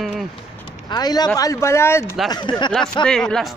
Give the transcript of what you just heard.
I love Albalad. Last day, last.